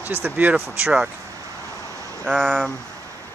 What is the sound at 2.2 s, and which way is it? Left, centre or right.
Speech, centre.